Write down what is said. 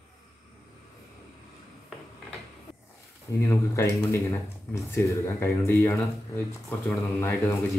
ഇനി നമുക്ക് കൈ കൊണ്ട് ഇങ്ങനെ മിക്സ് ചെയ്തെടുക്കാം. കൈ കൊണ്ട് ചെയ്യാണ് കുറച്ചും കൂടെ നന്നായിട്ട് നമുക്ക്.